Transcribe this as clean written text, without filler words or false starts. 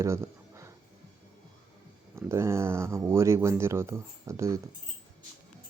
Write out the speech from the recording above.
ಇರೋದು. ಅಂದರೆ ಊರಿಗೆ ಬಂದಿರೋದು ಅದು ಇದು.